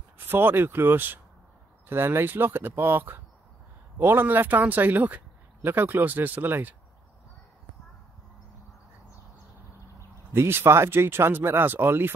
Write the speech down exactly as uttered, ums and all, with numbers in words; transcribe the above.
Far too close to them lights. Look at the bark. All on the left hand side, look. Look how close it is to the light. These five G transmitters are lethal.